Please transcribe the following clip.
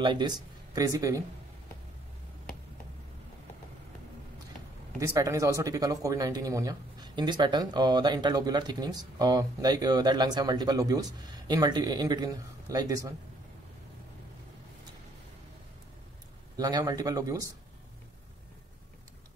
Like this, crazy paving. This pattern is also typical of COVID-19 pneumonia. In this pattern, the interlobular thickenings, that lungs have multiple lobules in between, like this one. Lung have multiple lobules.